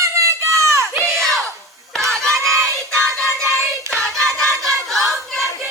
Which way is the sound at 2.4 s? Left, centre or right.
Centre.